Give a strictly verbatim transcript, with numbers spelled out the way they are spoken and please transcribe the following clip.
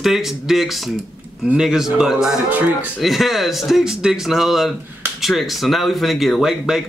Sticks, dicks, and niggas butts. A whole lot of tricks. Yeah, sticks, dicks, and a whole lot of tricks. So now we finna get wake, bake.